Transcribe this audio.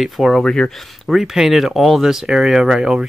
4 over here. Repainted all this area right over